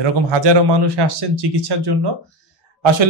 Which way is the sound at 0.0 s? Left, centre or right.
Right.